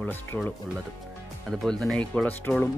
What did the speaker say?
Cholesterol ഉള്ളത്. അതുപോലെ തന്നെ ഈ കൊളസ്ട്രോളും